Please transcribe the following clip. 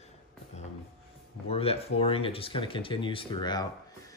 More of that flooring, it just kind of continues throughout.